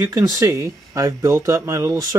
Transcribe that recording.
You can see I've built up my little